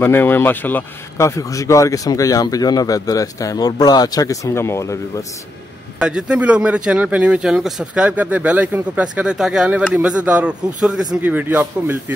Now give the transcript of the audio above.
बने हुए हैं माशाल्लाह। काफ़ी खुशगवार किस्म का यहाँ पे जो है ना वेदर है इस टाइम और बड़ा अच्छा किस्म का माहौल है। बस जितने भी लोग मेरे चैनल पे नहीं हुए, चैनल को सब्सक्राइब कर दे, बेल आइकन को प्रेस कर दे ताकि आने वाली मज़ेदार और खूबसूरत किस्म की वीडियो आपको मिलती।